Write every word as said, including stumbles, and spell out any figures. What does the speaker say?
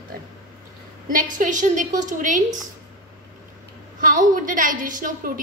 है। Next question देखो students, how would the digestion of protein.